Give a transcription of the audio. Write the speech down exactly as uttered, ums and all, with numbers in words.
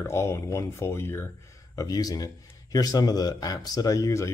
All in one full year of using it. Here's some of the apps that I use. I